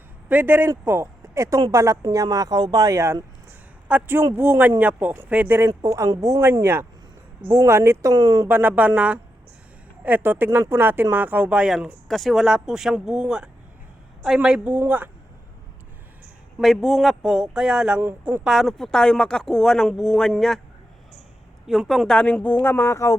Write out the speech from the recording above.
Pwede rin po itong balat niya, mga kaubayan, at yung bunga niya po. Pwede rin po ang bunga niya. Bunga nitong banabana. Eto, tignan po natin, mga kaubayan, kasi wala po siyang bunga. Ay, may bunga. May bunga po, kaya lang kung paano po tayo makakuha ng bunga niya. Yung po ang daming bunga, mga kaubayan.